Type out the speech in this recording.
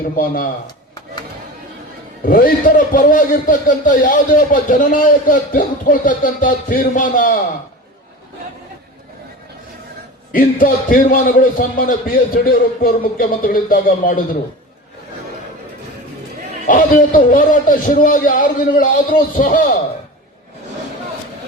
ತೀರ್ಮಾನ, ರೈತರ ಪರವಾಗಿರ್ತಕ್ಕಂಥ ಯಾವುದೇ ಒಬ್ಬ ಜನನಾಯಕ ತೆಗೆದುಕೊಳ್ತಕ್ಕಂಥ ತೀರ್ಮಾನ, ಇಂಥ ತೀರ್ಮಾನಗಳು ಸನ್ಮಾನ್ಯ BS ಯಡಿಯೂರಪ್ಪನವರು ಮುಖ್ಯಮಂತ್ರಿಗಳಿದ್ದಾಗ ಮಾಡಿದ್ರು. ಆದ್ರೆ ಇವತ್ತು ಹೋರಾಟ ಶುರುವಾಗಿ 6 ದಿನಗಳಾದ್ರೂ ಸಹ.